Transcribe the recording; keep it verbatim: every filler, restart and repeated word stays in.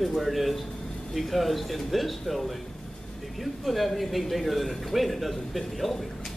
Where it is, because in this building, if you put up anything bigger than a twin, it doesn't fit in the elevator.